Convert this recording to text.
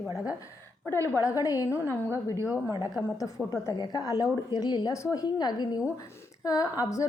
ಒಳಗೆ. ಬಟ್ ಅಲ್ಲಿ ಒಳಗಡೆ ಏನು ನಮ್ಗೆ ವಿಡಿಯೋ ಮಾಡೋಕೆ ಮತ್ತು ಫೋಟೋ ತೆಗಿಯೋಕೆ ಅಲೌಡ್ ಇರಲಿಲ್ಲ. ಸೊ ಹೀಗಾಗಿ ನೀವು ಅಬ್ಸರ್ವ್.